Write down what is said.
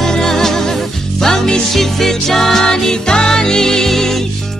Fa misy fetra ny tany.